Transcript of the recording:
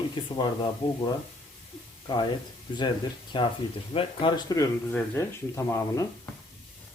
2 su bardağı bulgura gayet güzeldir, kafidir. Ve karıştırıyorum güzelce şimdi tamamını.